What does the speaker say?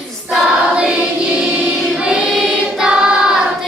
Стали її витати.